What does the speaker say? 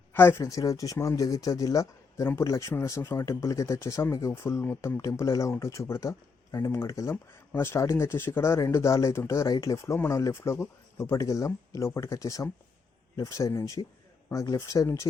Hi friends, ఈరోజు వచ్చేసి మనం జగిత్యాల జిల్లా ధరంపూర్ లక్ష్మీనరసింహస్వామి టెంపుల్కి అయితే వచ్చేసాం. మీకు ఫుల్ మొత్తం టెంపుల్ ఎలా ఉంటుందో చూపెడతా, రండి ముంగడికి వెళ్దాం. మన స్టార్టింగ్ వచ్చేసి ఇక్కడ రెండు దారులు అయితే ఉంటుంది, రైట్ లెఫ్ట్లో. మనం లెఫ్ట్లోకి లోపలికి వెళ్దాం. లోపలికి వచ్చేసాం. లెఫ్ట్ సైడ్ నుంచి మనకి లెఫ్ట్ సైడ్ నుంచి.